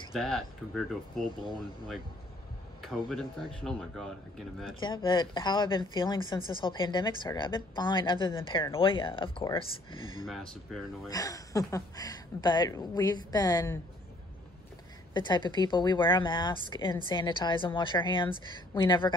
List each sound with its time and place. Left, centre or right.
0.1 s speech: centre
2.8 s speech: centre
4.7 s speech: centre
10.2 s speech: centre
11.1 s speech: centre
15.1 s speech: centre